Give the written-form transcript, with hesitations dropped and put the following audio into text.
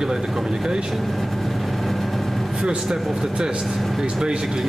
Regulator communication. First step of the test is basically